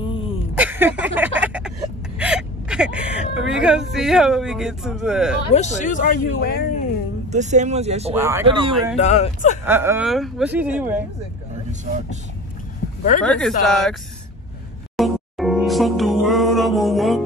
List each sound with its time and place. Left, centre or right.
0.0 s a sound: centre
0.6 s a sound: centre
2.1 s speech: centre
5.5 s speech: left
7.2 s speech: right
8.1 s speech: centre
8.9 s speech: centre
9.7 s speech: centre
13.2 s speech: centre
15.0 s music: centre